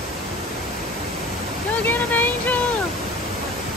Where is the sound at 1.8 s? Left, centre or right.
Centre.